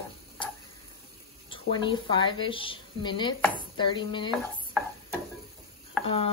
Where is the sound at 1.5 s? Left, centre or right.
Centre.